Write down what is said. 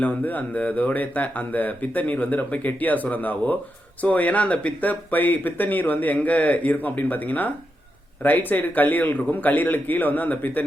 வந்து அந்த இதோடைய அந்த பித்த நீர் வந்து ரொம்ப கெட்டியாக சுரந்தாவோ, ஸோ ஏன்னா அந்த பித்த நீர் வந்து எங்கே இருக்கும் அப்படின்னு பார்த்தீங்கன்னா ரைட் சைடு கல்லீரல் இருக்கும். கல்லீரலுக்கு கீழே வந்து அந்த பித்த